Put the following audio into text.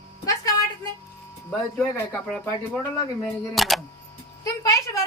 कस काय वाटत नाही? बाई, तुला काय कपडा पार्टी बोर्ड लागे मॅनेजर आहे म्हणून. तुम्ही पैसे.